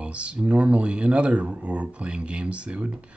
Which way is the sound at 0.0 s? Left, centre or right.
Centre.